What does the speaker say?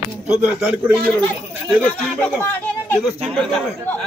చూద్దాం, దానికి కూడా ఏం చేయాలి? ఏదో స్కీమ్ పెడదాం, ఏదో స్కీమ్ పెడదాం.